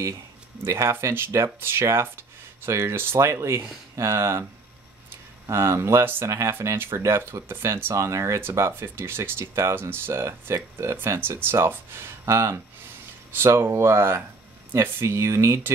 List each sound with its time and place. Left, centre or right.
0.0 s a sound: right
0.8 s speech: right
5.5 s speech: right
7.9 s speech: right
8.4 s speech: right